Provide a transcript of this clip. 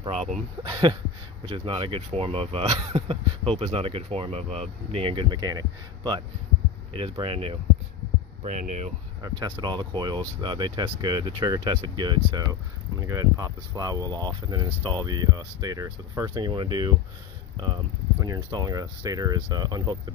Problem, which is not a good form of hope is not a good form of being a good mechanic, but it is brand new. Brand new. I've tested all the coils. They test good. The trigger tested good. So I'm gonna go ahead and pop this flywheel off and then install the stator. So the first thing you want to do when you're installing a stator is unhook the